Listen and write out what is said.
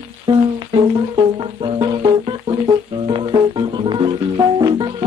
(no speech)